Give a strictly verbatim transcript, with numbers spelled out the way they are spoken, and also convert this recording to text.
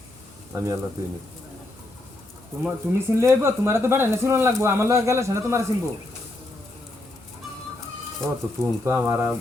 আমি আল্লাহ তুই নি। তোমার তুমি চিনলে হইব, তোমার তো বেড়া না চিনন লাগবো, আমার লগে গেলে সেটা তোমার চিনবো। ও তো তুমি তো আমার।